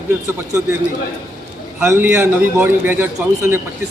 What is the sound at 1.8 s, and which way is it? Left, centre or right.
A man's voice, centre.